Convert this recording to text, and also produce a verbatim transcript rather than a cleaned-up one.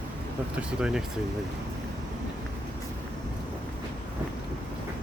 No ktoś tutaj nie chce innego.